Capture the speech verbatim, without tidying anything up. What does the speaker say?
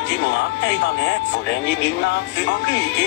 息も合っていたね。それにみんなすごく生き。